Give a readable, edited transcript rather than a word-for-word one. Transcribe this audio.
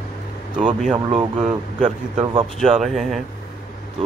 तो अभी हम लोग घर की तरफ वापस जा रहे हैं। तो।